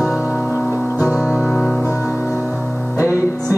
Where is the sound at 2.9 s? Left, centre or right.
Left.